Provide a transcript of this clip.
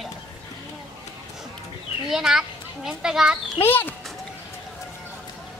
មានអត់មានទឹកអត់មាន។